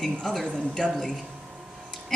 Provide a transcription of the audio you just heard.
Other than deadly.